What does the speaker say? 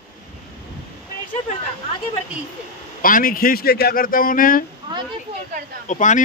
Pressure पड़ता, आगे बढ़ती इससे। पानी खींच के क्या करता उन्हें? आगे फोल्ड करता। वो पानी।